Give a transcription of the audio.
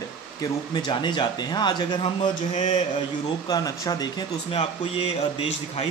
के रूप में जाने जाते हैं। आज अगर हम जो है यूरोप का नक्शा देखें तो उसमें आपको ये देश दिखाई।